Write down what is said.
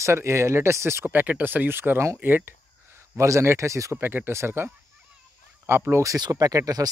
Sir latest Cisco packet tracer use कर रहा हूँ, 8 वर्जन 8 है Cisco packet tracer का। आप लोग Cisco packet tracer.